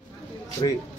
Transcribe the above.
Shri.